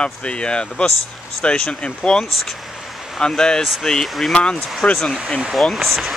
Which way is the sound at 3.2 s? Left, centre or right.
Centre.